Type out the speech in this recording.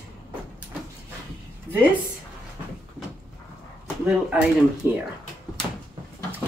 This little item here.